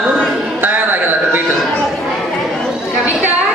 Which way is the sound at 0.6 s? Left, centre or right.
Right.